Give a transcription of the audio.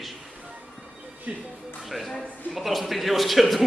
Шесть. Потому что три девушки.